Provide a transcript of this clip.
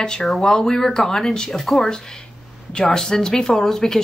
Her while we were gone, and she, of course, Josh sends me photos because